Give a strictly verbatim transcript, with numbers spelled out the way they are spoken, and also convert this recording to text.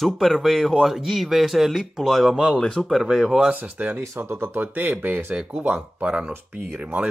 Super V H S, J V C lippulaivamalli Super V H S:stä ja niissä on tota toi T B C kuvan parannuspiiri. Mä olin